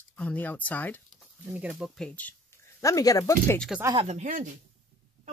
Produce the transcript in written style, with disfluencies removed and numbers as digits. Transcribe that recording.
On the outside. Let me get a book page. Let me get a book page because I have them handy.